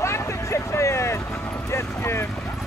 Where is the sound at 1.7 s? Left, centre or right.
Left.